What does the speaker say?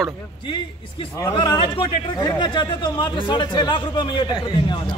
जी। इसकी अगर आज को ट्रैक्टर खरीदना चाहते हैं तो मात्र 6.5 लाख रुपए में ये ट्रैक्टर देंगे आज।